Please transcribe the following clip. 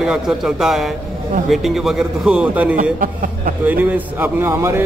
का अक्सर चलता आया है, वेटिंग के बगैर तो होता नहीं है। तो एनीवेज अपने हमारे।